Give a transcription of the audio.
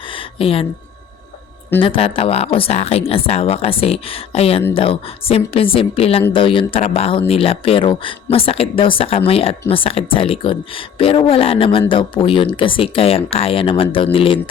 Ayan. Natatawa ako sa aking asawa kasi ayan daw, simple-simple lang daw yung trabaho nila pero masakit daw sa kamay at masakit sa likod. Pero wala naman daw po yun kasi kayang-kaya naman daw nila yung